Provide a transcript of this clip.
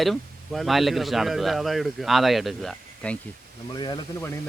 Vanilla കൃഷി നടത്തുക, ആദായം എടുക്കുക. ആദായം എടുക്കുക. Thank you. നമ്മൾ ഏലത്തിന് പണിയുന്ന.